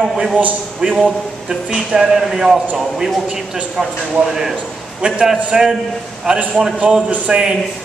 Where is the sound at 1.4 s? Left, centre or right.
Centre.